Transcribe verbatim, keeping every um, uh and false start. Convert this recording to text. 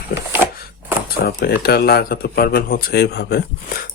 আচ্ছা, আপনি এটা লাগাতে পারবেন হচ্ছে এইভাবে।